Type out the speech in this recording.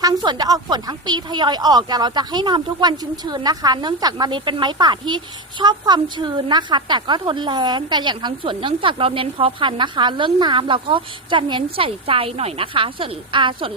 ทางสวนจะออกผลทั้งปีทยอยออกแต่เราจะให้น้ำทุกวันชื้นๆนะคะ เนื่องจากมะลิเป็นไม้ป่าที่ชอบความชื้นนะคะ แต่ก็ทนแล้งแต่อย่างทางสวนเนื่องจากเราเน้นเพาะพันธุ์นะคะ เรื่องน้ำเราก็จะเน้นใส่ใจหน่อยนะคะ ส่วน